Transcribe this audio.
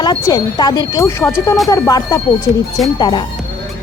চালাচ্ছেন তাদেরকেও সচেতনতার বার্তা পৌঁছে দিচ্ছেন তারা।